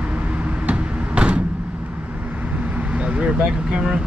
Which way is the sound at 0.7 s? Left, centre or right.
Right.